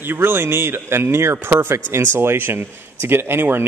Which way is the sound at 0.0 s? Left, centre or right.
Right.